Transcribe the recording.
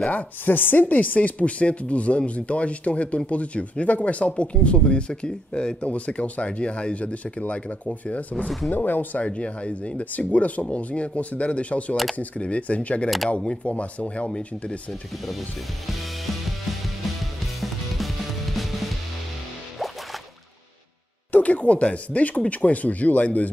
Olhar, 66% dos anos, então, a gente tem um retorno positivo. A gente vai conversar um pouquinho sobre isso aqui. Então, você que é um sardinha raiz, já deixa aquele like na confiança. Você que não é um sardinha raiz ainda, segura a sua mãozinha, considera deixar o seu like e se inscrever se a gente agregar alguma informação realmente interessante aqui para você. Então o que acontece? Desde que o Bitcoin surgiu lá em